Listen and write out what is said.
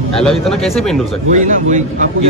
Alloy इतना कैसे bend हो सकता है? वही ना, वही आपको।